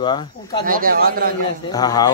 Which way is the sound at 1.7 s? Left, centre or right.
Centre.